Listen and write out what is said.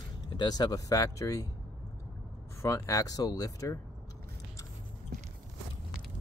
It does have a factory front axle lifter.